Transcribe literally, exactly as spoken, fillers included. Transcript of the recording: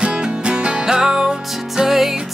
Now today.